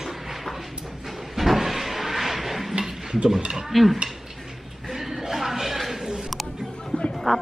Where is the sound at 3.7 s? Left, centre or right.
Centre.